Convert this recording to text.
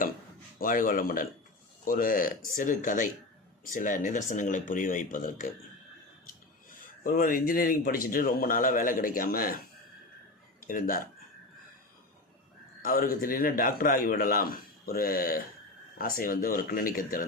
வாழ்க வளமுடன். ஒரு சிறு கதை, சில நிதர்சனங்களை புரிய வைப்பதற்கு. ஒருவர் இன்ஜினியரிங் படிச்சுட்டு ரொம்ப நாளாக வேலை கிடைக்காம இருந்தார். அவருக்கு திடீர்னு டாக்டர் ஆகிவிடலாம் ஒரு ஆசை வந்து ஒரு கிளினிக்கை திறந்தார்.